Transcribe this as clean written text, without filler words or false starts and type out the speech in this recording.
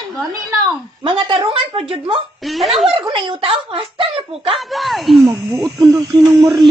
Gani nang. Mga tarungan pa jud mo. Tanawa ra ko na yuta oh, hasta na po ka. Magbuot po daw si Nang Marlene.